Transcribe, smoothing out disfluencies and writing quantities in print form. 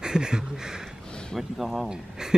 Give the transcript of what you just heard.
Where'd you go home?